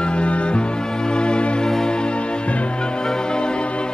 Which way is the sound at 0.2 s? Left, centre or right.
Left.